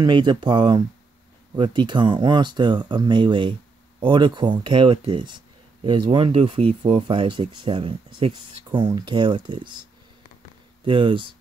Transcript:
Major problem with the current roster of Melee, all the clone characters. There's 1, 2, 3, 4, 5, 6, 7, 6 clone characters. There's